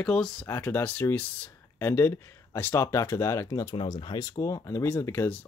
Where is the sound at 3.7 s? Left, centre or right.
Left.